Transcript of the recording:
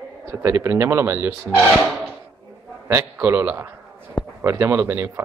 Aspetta, riprendiamolo meglio, signore. Eccolo là. Guardiamolo bene in faccia.